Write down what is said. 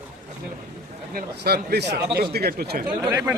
Sir, please sir, కొద్దిగా ఇటు వచ్చేయండి.